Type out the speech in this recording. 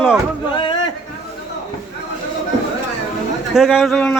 হে কাগজ।